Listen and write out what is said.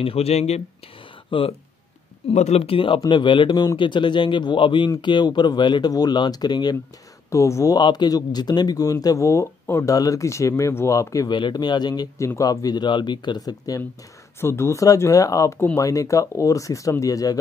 हो जाएंगे, मतलब कि अपने वैलेट में उनके चले जाएंगे। वो अभी इनके ऊपर वैलेट वो लॉन्च करेंगे तो वो आपके जो जितने भी कॉइन थे वो डॉलर की शेप में वो आपके वैलेट में आ जाएंगे, जिनको आप विड्रॉल भी कर सकते हैं। सो दूसरा जो है आपको माइनिंग का और सिस्टम दिया जाएगा।